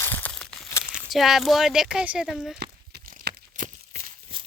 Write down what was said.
જો આ બોર દેખાય છે તમને.